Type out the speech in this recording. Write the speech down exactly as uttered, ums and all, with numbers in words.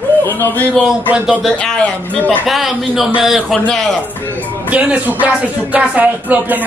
Yo no vivo un cuento de hadas. Mi papá a mí no me dejó nada. Tiene su casa y su casa es propia.